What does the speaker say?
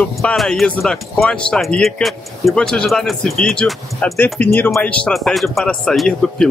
Paraíso da Costa Rica e vou te ajudar nesse vídeo a definir uma estratégia para sair do